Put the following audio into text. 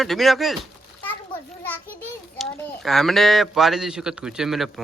ઢીબી નાખીશ. તારું બધું નાખી દઈશ જોડે. આમણે પાડી દઈશું કે તુચે મેલે.